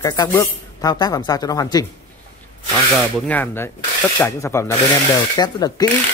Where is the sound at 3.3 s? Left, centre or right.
Centre.